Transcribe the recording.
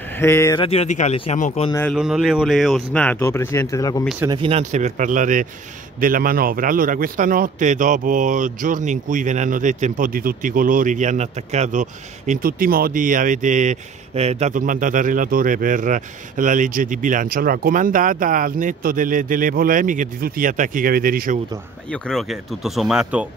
Radio Radicale, siamo con l'onorevole Osnato, presidente della Commissione Finanze, per parlare della manovra. Allora, questa notte, dopo giorni in cui ve ne hanno dette un po' di tutti i colori, vi hanno attaccato in tutti i modi, avete dato il mandato al relatore per la legge di bilancio. Allora, com'è andata al netto delle polemiche e di tutti gli attacchi che avete ricevuto? Io credo che tutto sommato